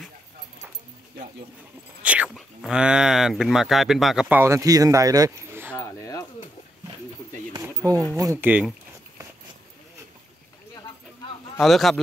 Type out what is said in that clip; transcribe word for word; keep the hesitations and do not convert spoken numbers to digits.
อ่าเป็นมากลายเป็นมากระเป๋าทันทีทันใดเลย ท่าแล้ว คุณใจเย็น โอ้เก่ง เอาเลยครับ